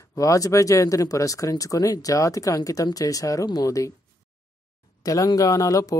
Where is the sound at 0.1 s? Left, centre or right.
Left.